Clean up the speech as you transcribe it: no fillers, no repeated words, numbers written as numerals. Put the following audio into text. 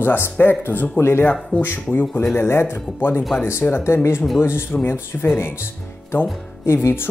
Aspectos, o ukulele acústico e o ukulele elétrico podem parecer até mesmo dois instrumentos diferentes. Então, evite.